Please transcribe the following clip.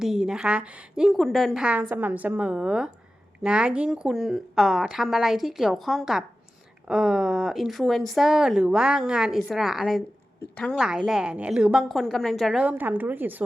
ดีนะคะ ยิ่งคุณเดินทางสม่ำเสมอ นะ ยิ่งคุณทำอะไรที่เกี่ยวข้องกับ อินฟลูเอนเซอร์หรือว่างานอิสระอะไร ทั้งหลายแหล่เนี่ย หรือบางคนกำลังจะเริ่มทำธุรกิจส่วน